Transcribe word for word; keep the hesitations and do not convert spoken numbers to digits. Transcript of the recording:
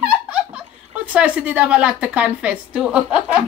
But Cersei did have a lot to confess to.